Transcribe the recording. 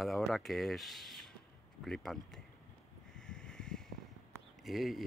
Ahora que es flipante. Y